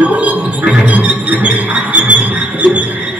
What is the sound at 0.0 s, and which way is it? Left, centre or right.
Music, right.